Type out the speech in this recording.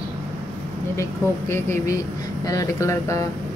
ये देखो, के भी रेड कलर का।